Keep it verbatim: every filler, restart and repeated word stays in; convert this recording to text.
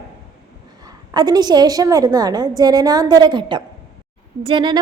അതിനുശേഷം വരുന്നതാണ് ജനനാന്തര ഘട്ടം. ജനന.